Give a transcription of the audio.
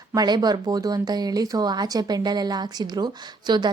ಮಳೆ ಬರ್ಬೋದು ಅಂತ ಹೇಳಿ. ಸೊ ಆಚೆ ಪೆಂಡಲೆಲ್ಲ ಹಾಕ್ಸಿದ್ರು. ಸೊ.